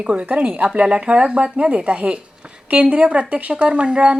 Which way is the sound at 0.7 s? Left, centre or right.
Right.